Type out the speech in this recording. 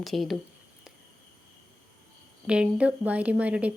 ചെയ്തു. രണ്ടു ഭാര്യമാരുടെ.